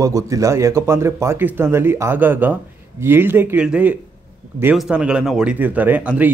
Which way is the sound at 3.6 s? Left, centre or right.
Right.